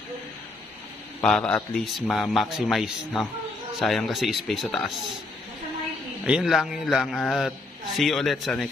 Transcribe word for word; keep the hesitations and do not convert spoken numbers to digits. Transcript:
Para at least ma-maximize, no? Sayang kasi space sa taas. Ayun lang, yun lang. At see you ulit sa next.